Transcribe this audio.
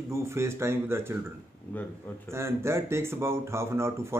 Do FaceTime with our children. And that takes about half an hour to 40.